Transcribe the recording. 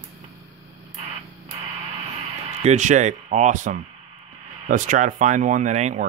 Good shape. Awesome. Let's try to find one that ain't working.